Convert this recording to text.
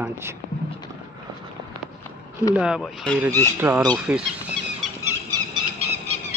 ले भाई, registrar office.